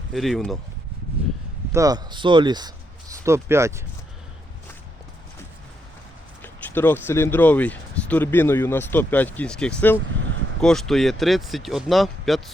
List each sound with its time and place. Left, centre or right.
0.1 s speech: centre
1.7 s speech: centre
6.4 s speech: centre